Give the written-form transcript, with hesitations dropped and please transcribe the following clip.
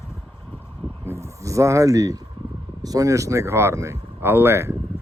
Взагалі, соняшник гарний, але.